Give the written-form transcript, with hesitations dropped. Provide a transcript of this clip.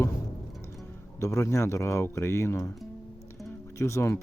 Доброго дня, дорога Україно. Хотів з вами.